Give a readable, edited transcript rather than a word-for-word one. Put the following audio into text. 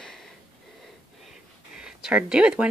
It's hard to do with one